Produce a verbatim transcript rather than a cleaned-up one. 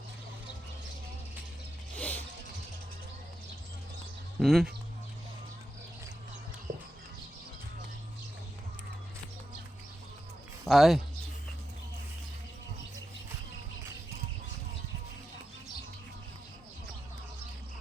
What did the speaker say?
หืม ไป